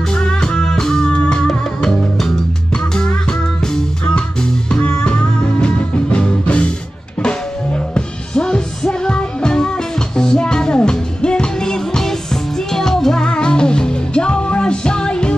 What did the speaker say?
So set like glass shatter beneath me steel rattle. Don't rush all you.